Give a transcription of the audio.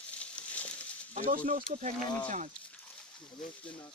अब उसने उसको फेंकना है नीचे।